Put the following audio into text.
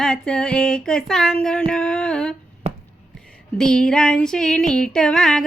एक सांगणं, धीरांशी नीट वाग.